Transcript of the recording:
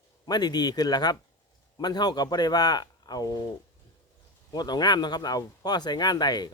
มันได้ดีขึ้นแล้วครับ มันเท่ากับบ่ได้ว่าเอา งดเอางามนะครับ เอาพ่อใส่งานได้